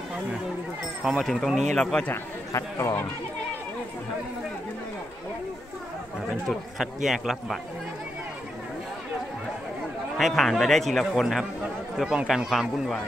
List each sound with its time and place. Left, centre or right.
1.1 s speech: centre
2.5 s speech: left
6.8 s speech: centre
10.1 s speech: centre